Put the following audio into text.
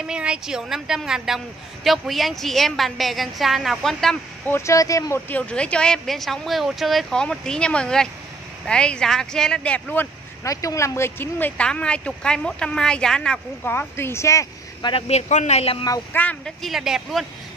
22.500.000 đồng cho quý anh chị em bạn bè gần xa nào quan tâm. Hồ sơ thêm 1,5 triệu cho em, bên 60 hồ sơ hơi khó một tí nha mọi người. Đấy, giá xe rất đẹp luôn. Nói chung là 19, 18, 20, 21, 22 giá nào cũng có, tùy xe. Và đặc biệt con này là màu cam rất chi là đẹp luôn.